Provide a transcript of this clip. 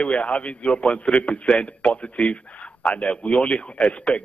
We are having 0.3% positive, and we only expect.